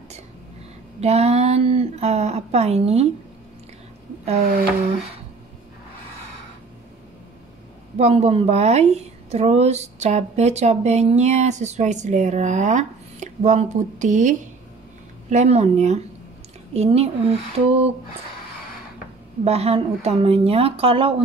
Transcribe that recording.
Dan apa ini? Bawang bombay, terus cabai-cabainya sesuai selera, bawang putih, lemon ya. Ini untuk bahan utamanya. Kalau